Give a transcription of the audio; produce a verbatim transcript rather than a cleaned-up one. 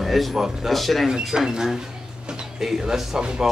It's fucked up. This shit ain't a trend, man. Hey, let's talk about.